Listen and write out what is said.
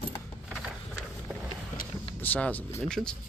The size and dimensions.